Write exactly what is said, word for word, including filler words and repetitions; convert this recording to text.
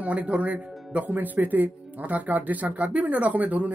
অনেক ধরনের ডকুমেন্টস পেতে, আধার card, ration card, বিভিন্ন রকমের ধরুন।